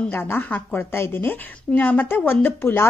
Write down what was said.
ಹಾಕ್ಕೊಳ್ತಾ ಇದ್ದೀನಿ. ಮತ್ತು ಒಂದು ಪುಲಾವ್.